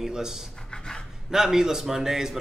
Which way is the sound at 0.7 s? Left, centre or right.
Centre.